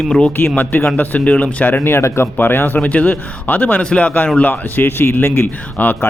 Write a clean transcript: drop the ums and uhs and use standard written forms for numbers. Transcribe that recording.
റോക്കിയും മറ്റ് കണ്ടസ്റ്റൻറ്റുകളും ശരണ്യ അടക്കം പറയാൻ ശ്രമിച്ചത്. അത് മനസ്സിലാക്കാനുള്ള ശേഷിയില്ലെങ്കിൽ.